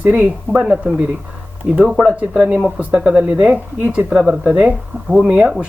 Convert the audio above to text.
ಬಣ್ಣ ತುಂಬಿರಿ. ಇದು ಕೂಡ ಚಿತ್ರ ನಿಮ್ಮ ಪುಸ್ತಕದಲ್ಲಿದೆ. ಈ ಚಿತ್ರ ಬರ್ತದೆ ಭೂಮಿಯ.